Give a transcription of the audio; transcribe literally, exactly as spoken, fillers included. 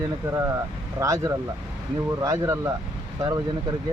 ಸಾರ್ವಜನಿಕರ ರಾಜರಲ್ಲ, ನೀವು ರಾಜರಲ್ಲ, ಸಾರ್ವಜನಿಕರಿಗೆ.